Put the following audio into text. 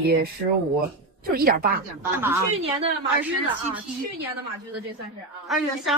15，就是1.8。 1.8。去年的马驹子啊，去年的马驹子这算是啊。 2月3。